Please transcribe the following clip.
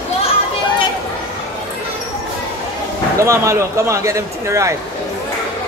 Come on, Malone. Come on, get them thing right.